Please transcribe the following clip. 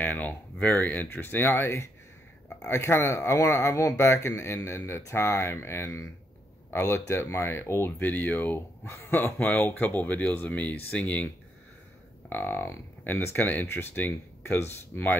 Channel. Very interesting. I went back in the time and I looked at my old video, my old couple of videos of me singing, and it's kind of interesting because my